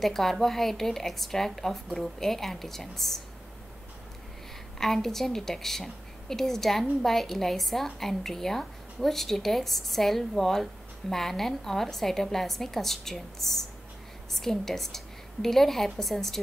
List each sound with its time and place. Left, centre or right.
0.0 s a woman's voice: centre
4.7 s a woman's voice: centre